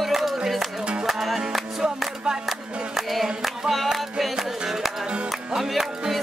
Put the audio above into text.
Outro exemplar. Se o amor vai porque quer, não vale a pena chorar. Oh meu.